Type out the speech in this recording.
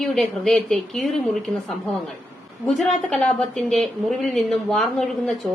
ഹൃദയത്തെ കീറിമുറിക്കുന്ന സംഭവങ്ങൾ. ഗുജറാത്ത് കലാപത്തിന്റെ മുറിവിൽ നിന്നും വാർന്നൊഴുകുന്ന.